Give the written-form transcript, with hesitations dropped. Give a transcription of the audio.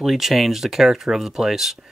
Changed the character of the place.